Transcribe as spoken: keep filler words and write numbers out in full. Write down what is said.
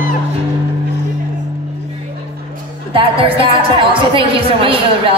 That there's that, but also thank you so much for the